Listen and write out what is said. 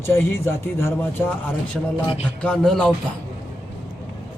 कोणत्याही जाती धर्माच्या आरक्षणाला धक्का न लावता.